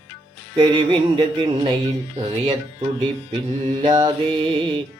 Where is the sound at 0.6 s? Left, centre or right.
Centre.